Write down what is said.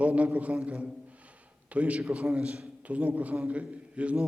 То одна коханка, то інший коханець, то знов коханка, і знову.